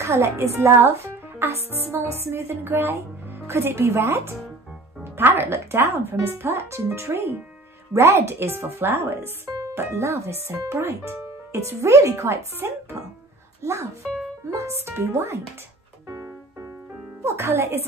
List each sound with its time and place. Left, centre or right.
0.0 s a woman's voice: right
9.5 s music: right
9.8 s a woman's voice: right
16.1 s music: right
17.2 s speech: right